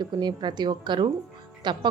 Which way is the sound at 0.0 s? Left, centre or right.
Right.